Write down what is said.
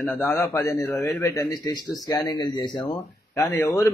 దాదాపు 15-20 వేలు పెట్టి అన్ని టెస్ట్ స్కానింగ్లు చేసాము. కానీ ఎవరు